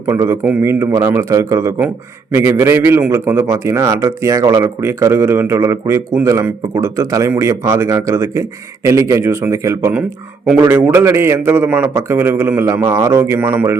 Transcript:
பண்ணுறதுக்கும் மீண்டும் வராமல் தடுக்கிறதுக்கும் மிக விரைவில் உங்களுக்கு வந்து பார்த்தீங்கன்னா அடர்த்தியாக வளரக்கூடிய கருகருவென்று வளரக்கூடிய கூந்தல் அமைப்பு கொடுத்து தலைமுடியை பாதுகாக்கிறதுக்கு நெல்லிக்காய் ஜூஸ் வந்து ஹெல்ப் பண்ணும். உங்களுடைய உடல் எடையை எந்த விதமான பக்க விளைவுகளும் இல்லாமல் ஆரோக்கியமான முறையில்.